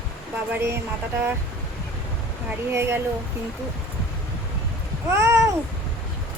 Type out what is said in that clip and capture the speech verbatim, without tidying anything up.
বাবারে, মাথাটা ভারী হয়ে গেল কিন্তু। ও।